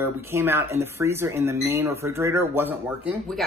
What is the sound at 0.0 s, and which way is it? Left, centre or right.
A woman's voice, centre.